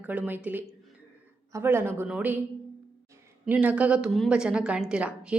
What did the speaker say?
ಮೈಥಿಲಿ. ಅವಳ ನಗು ನೋಡಿ, ನೀವು ನಕ್ಕಾಗ ತುಂಬ ಚೆನ್ನಾಗಿ ಕಾಣ್ತೀರಾ.